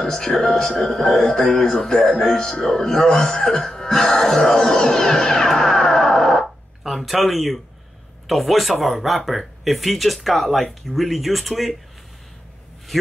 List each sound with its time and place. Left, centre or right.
0.0 s speech: centre
6.8 s speech: centre